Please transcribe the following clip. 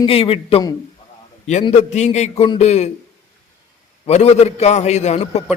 தீங்கை விட்டும் எந்த தீங்கை கொண்டு வருவதற்காக இது அனுப்பப்பட்ட.